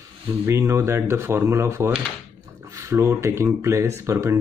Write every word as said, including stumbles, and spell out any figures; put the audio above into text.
We know that the formula for flow taking place perpendicular.